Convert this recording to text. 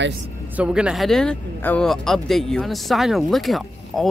So we're gonna head in and we'll update you. On the side and look at all.